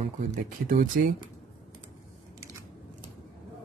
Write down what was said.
ଦେଖି ଦଉଛି।